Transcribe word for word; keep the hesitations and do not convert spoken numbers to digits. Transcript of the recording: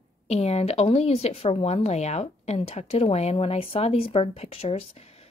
and only used it for one layout and tucked it away. And when I saw these bird pictures